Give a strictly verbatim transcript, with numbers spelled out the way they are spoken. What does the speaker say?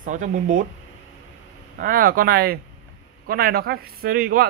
sáu trăm bốn mươi bốn. À, con này con này nó khác series các bạn.